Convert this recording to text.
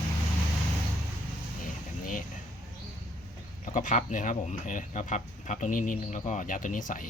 นี่แบบนี้ แล้วก็พับนะครับผมแล้วพับตรงนี้นิดนึงแล้วก็ยัดตัวนี้ใส่